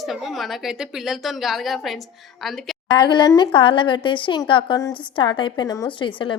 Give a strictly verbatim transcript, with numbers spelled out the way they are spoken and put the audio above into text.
మనకైతే పిల్లలతో కాదు కదా ఫ్రెండ్స్, అందుకే బ్యాగులన్నీ కార్లో పెట్టేసి ఇంకా అక్కడ నుంచి స్టార్ట్ అయిపోయినాము శ్రీశైలం.